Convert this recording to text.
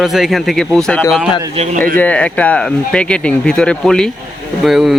এখান থেকে পৌঁছাইতে, অর্থাৎ এই যে একটা প্যাকেটিং, ভিতরে পলি।